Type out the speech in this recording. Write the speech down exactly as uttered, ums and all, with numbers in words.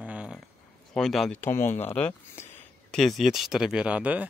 Foydali tomonlari tez yetishtirib beradi.